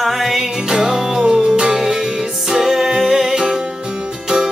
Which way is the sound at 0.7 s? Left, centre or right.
Centre.